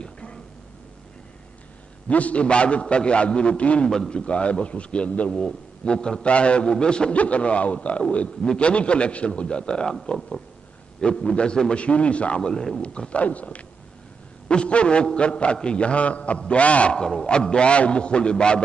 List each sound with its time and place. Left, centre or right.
0.0 s a sound: left
2.0 s a man's voice: left
5.9 s a man's voice: left
11.0 s a man's voice: left
11.8 s a man's voice: left
12.4 s a man's voice: centre
13.2 s a man's voice: left